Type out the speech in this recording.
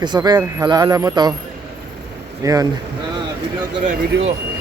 Christopher, halaala mo to. Ayan. Video করে, video.